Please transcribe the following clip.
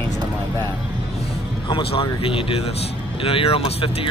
Changing them like that. How much longer can you do this? You know, you're almost 50.